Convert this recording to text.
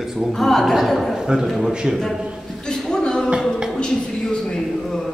Он был художником. Это вообще. Да. То есть он очень серьезный.